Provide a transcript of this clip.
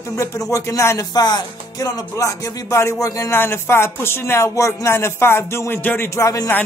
Ripping, working 9 to 5. Get on the block, everybody working 9 to 5. Pushing that work 9 to 5. Doing dirty driving 9.